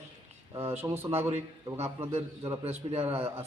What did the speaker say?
সমস্ত নাগরিক এবং আপনাদের যারা প্রেস মিডিয়া।